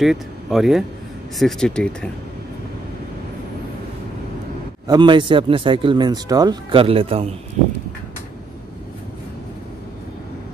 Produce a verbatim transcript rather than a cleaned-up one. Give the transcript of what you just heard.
Teeth और ये sixty teeth हैं। अब मैं इसे अपने साइकिल में इंस्टॉल कर लेता हूँ।